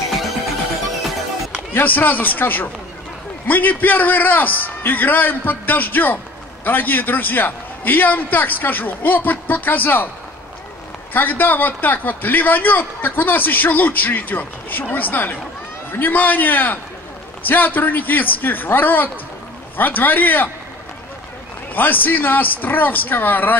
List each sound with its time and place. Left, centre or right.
1.7 s a man's voice: left
11.1 s a man's voice: left
21.7 s a man's voice: left